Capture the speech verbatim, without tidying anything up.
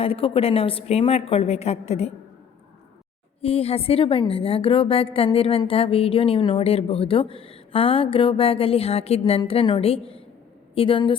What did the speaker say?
ಅದಕ್ಕೂ ಕೂಡ ನಾವು ಸ್ಪ್ರೇ ಮಾಡಿಕೊಳ್ಬೇಕಾಗ್ತದೆ. ಈ ಹಸಿರು ಬಣ್ಣದ ಗ್ರೋ ಬ್ಯಾಗ್ ತಂದಿರುವಂತಹ ವಿಡಿಯೋ ನೀವು ನೋಡಿರಬಹುದು. ಆ ಗ್ರೋ ಬ್ಯಾಗಲ್ಲಿ ಹಾಕಿದ ನಂತರ ನೋಡಿ, ಇದೊಂದು.